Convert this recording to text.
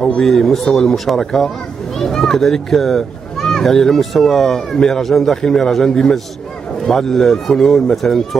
بمستوى المشاركة، وكذلك يعني على مستوى مهرجان داخل مهرجان بمزج بعض الفنون مثلا.